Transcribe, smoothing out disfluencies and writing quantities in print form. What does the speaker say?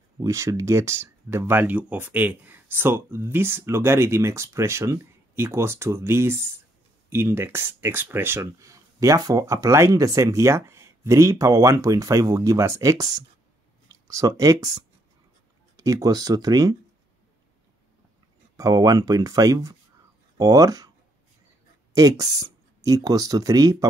We should get the value of a. So this logarithm expression equals to this index expression. Therefore, applying the same here, 3 power 1.5 will give us x. So x equals to 3 power 1.5, or x equals to 3 power